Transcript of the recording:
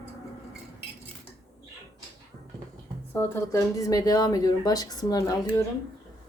Salatalıklarımı dizmeye devam ediyorum. Baş kısımlarını alıyorum.